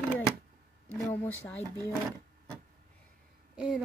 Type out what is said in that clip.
Like normal side beard. And